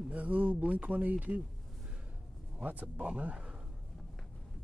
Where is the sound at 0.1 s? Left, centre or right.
Right.